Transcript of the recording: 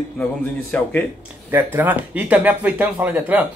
Nós vamos iniciar o quê? Detran. E também aproveitando, falando de Detran,